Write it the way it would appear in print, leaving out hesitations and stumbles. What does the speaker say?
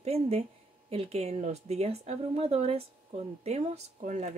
Depende el que en los días abrumadores contemos con la